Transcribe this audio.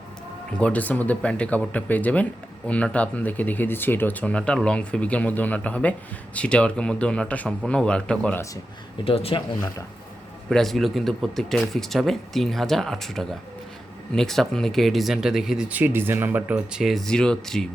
গর্জেসের মধ্যে প্যান্টের কাপড়টা পেয়ে যাবেন। ওড়নাটা আপনাদেরকে দেখিয়ে দিচ্ছি, এটা হচ্ছে ওড়নাটা, লং ফেব্রিকের মধ্যে ওড়নাটা হবে, ছিটা ওয়ার্কের মধ্যে ওড়নাটা সম্পূর্ণ ওয়ার্কটা করা আছে। এটা হচ্ছে ওড়নাটা। প্রাইসগুলো কিন্তু প্রত্যেকটার ফিক্সড হবে 3800 টাকা। নেক্সট আপনাদেরকে এই ডিজাইনটা দেখিয়ে দিচ্ছি। ডিজাইন নাম্বারটা হচ্ছে 03।